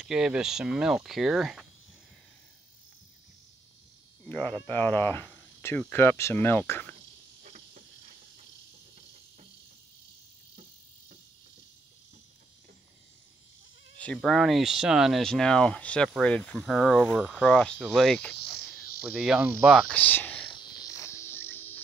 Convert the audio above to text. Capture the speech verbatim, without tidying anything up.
Gave us some milk here. Got about uh, two cups of milk. See, Brownie's son is now separated from her over across the lake with the young bucks.